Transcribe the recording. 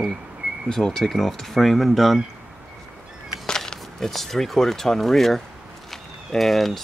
It was all taken off the frame and done. It's 3/4 ton rear, and